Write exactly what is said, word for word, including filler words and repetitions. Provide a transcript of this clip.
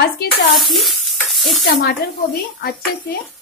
प्याज के साथ ही इस टमाटर को भी अच्छे से।